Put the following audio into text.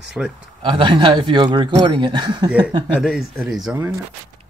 Slipped. I don't know if you're recording it. Yeah, it is on, isn't it?